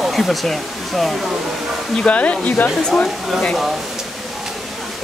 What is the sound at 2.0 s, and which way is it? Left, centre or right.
Speech, left.